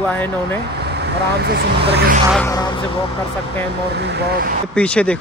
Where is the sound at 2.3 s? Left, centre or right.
Centre.